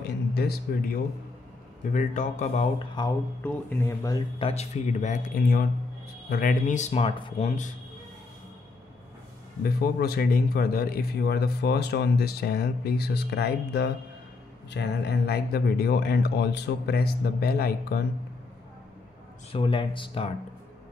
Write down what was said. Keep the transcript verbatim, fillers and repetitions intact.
In this video, we will talk about how to enable touch feedback in your Redmi smartphones. Before proceeding further, if you are the first on this channel, please subscribe the channel and like the video and also press the bell icon. So let's start.